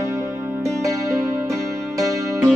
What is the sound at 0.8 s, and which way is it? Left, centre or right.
Music, right.